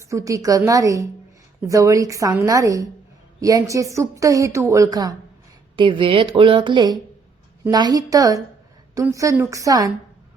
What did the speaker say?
स्तुती करणारे, जवळीक सांगणारे यांचे सुप्त हेतू ओळखा. ते वेळेत ओळखले नाही तर तुमचं नुकसान.